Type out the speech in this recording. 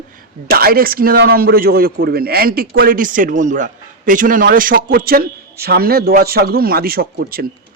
Direct স্ক্রিনে দেওয়া নম্বরে যোগাযোগ করবেন। অ্যান্টিক কোয়ালিটির সেট বন্ধুরা, পেছনে নরের শখ করছেন, সামনে দোয়াত শাকদুম মাদি শখ করছেন।